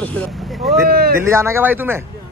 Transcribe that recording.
दिल्ली जाना क्या भाई तुम्हें?